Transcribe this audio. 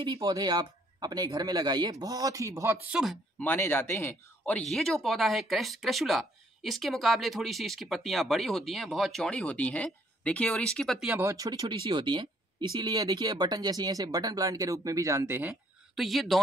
भी पौधे आप अपने घर में लगाइए, बहुत ही बहुत शुभ माने जाते हैं। और ये जो पौधा है क्रेसुला, इसके मुकाबले थोड़ी सी इसकी पत्तियां बड़ी होती हैं, बहुत चौड़ी होती हैं देखिए, और इसकी पत्तियां बहुत छोटी छोटी सी होती हैं, इसीलिए देखिए बटन जैसी, ऐसे बटन प्लांट के रूप में भी जानते हैं। तो ये दोनों।